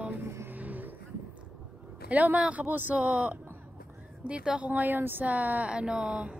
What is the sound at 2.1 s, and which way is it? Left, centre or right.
Speech, right.